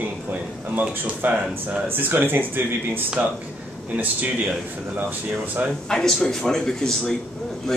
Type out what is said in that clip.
Point amongst your fans. Has this got anything to do with you being stuck in the studio for the last year or so? I think it's quite funny because like.